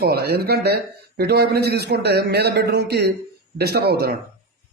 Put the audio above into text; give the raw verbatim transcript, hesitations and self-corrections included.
ఎందుకంటే ఇటువైపు నుంచి తీసుకుంటే మీద బెడ్రూమ్కి డిస్టర్బ్ అవుతున్నాడు.